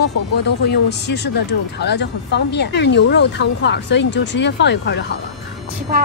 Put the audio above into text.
火锅都会用西式的这种调料，就很方便。这是牛肉汤块，所以你就直接放一块就好了。7块。